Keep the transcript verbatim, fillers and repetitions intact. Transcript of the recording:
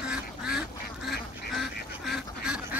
(no speech)